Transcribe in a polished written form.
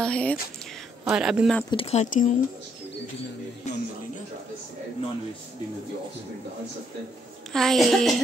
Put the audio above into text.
है और अभी मैं आपको दिखाती हूँ। Non veg dinner. हाय।